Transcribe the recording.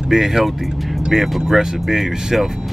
Being healthy, being progressive, being yourself.